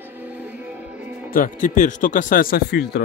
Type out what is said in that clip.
Так, теперь, что касается фильтра.